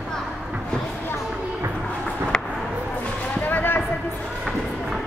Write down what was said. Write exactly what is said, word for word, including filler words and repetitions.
Давай, давай, давай, садись.